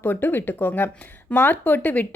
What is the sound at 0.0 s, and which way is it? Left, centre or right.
A woman's voice, left.